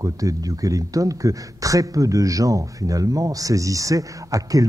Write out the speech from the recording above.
Côtés de Duke Ellington, que très peu de gens, finalement, saisissaient à quel